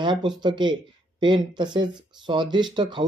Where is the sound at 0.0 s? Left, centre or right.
Centre.